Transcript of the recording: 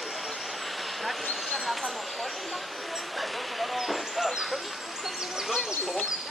Hat die sich dann nachher noch voll gemacht?